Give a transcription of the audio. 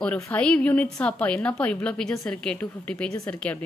ஒரு 5 யூனிட்ஸாப்பா, என்னப்பா இவ்வளோ பேஜஸ் இருக்கே, 250 பேஜஸ் இருக்கே அப்படின்னு.